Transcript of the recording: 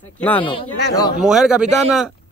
Nano. Mujer capitana.